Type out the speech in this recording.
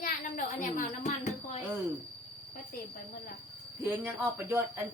ยะน้ำดอกอันเนี้ยมาเอาน้ำมันค่อย เออ ๆก็เต็มไปหมดละ เพียงยังออกประโยชน์อัน